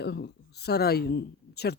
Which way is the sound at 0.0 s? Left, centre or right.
Left.